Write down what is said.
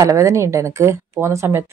തലവേദനയുണ്ട് എനിക്ക് പോകുന്ന സമയത്ത്.